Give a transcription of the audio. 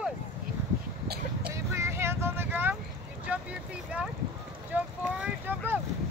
So you put your hands on the ground, you jump your feet back, jump forward, jump up.